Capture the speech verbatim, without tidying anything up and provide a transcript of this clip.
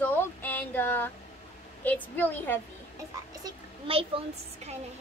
Old and uh, it's really heavy. It's, it's like my phone's kind of.